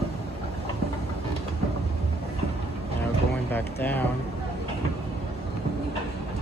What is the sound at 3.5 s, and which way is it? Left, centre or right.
Speech, centre.